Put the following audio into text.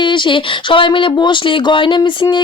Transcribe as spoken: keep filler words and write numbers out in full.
এসে সবাই মিলে বসলে গয়না মিসিংয়ের।